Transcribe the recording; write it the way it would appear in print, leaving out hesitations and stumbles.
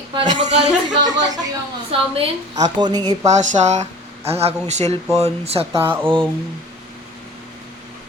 Para magalit si Mama sa amin. Ako ning ipasa ang akong cellphone sa taong.